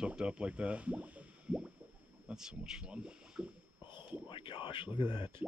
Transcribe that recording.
Hooked up like that. That's so much fun. Oh my gosh, look at that.